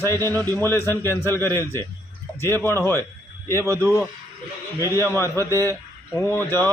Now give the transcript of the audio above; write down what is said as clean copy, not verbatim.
સોસાયટીનું demolition cancel કરેલ છે. જે પણ હોય એ બધું મીડિયા મારફતે હું જવાબ.